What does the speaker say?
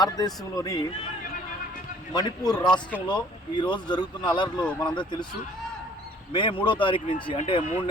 భారతదేశంలోని మణిపూర్ రాష్ట్రంలో ఈరోజు జరుగుతున్న అలర్లు మనందరికీ తెలుసు. మే 3వ తారీఖు నుంచి, అంటే 3